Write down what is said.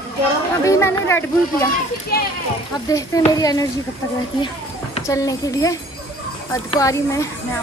अभी मैंने red bull पिया, अब देखते हैं मेरी एनर्जी कब तक रहती है चलने के लिए। अधकुआरी में मैं।